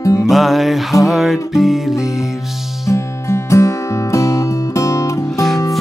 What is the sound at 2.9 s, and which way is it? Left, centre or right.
Music, left.